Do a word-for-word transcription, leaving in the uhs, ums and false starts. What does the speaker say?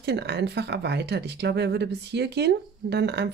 Den einfach erweitert. Ich glaube, er würde bis hier gehen und dann einfach